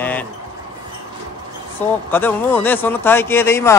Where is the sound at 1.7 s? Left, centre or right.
Centre.